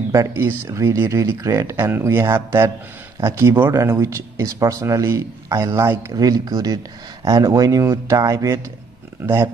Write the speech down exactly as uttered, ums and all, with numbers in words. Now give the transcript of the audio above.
But is really really great, and we have that uh, keyboard, and which is personally I like really good it. And when you type it, the.